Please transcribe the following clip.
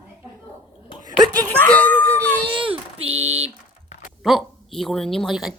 삐. 어? 이고르님 어디 갔?